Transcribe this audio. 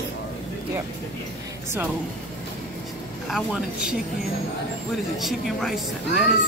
Yep. So I want a chicken, what is it, chicken rice, lettuce?